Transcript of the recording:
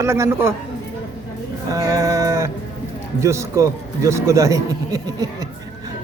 Lang ano ko. Ah, Diyos ko dahil.